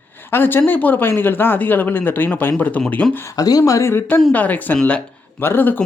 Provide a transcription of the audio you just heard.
அது சென்னை போகிற பயணிகள் தான் அதிக அளவில் இந்த ட்ரெயினை பயன்படுத்த முடியும். அதே மாதிரி ரிட்டன் டைரக்ஷனில் வர்றதுக்கு.